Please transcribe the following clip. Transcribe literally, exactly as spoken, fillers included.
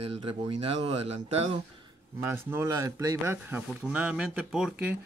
El rebobinado adelantado, más no la, el playback, afortunadamente, porque.